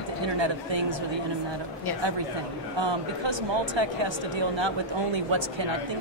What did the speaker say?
The Internet of Things or the Internet of Everything. Because MallTech has to deal not with only what's connecting